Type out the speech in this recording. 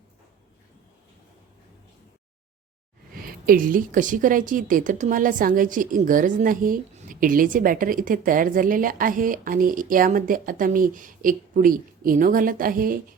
इडली कशी करायची ते तर तुम्हाला सांगायची गरज नाही. इडलीचे बॅटर इथे तयार झालेले आहे आणि यामध्ये आता मी एक पुडी इनो घालत आहे.